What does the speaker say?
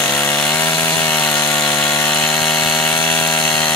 (no speech)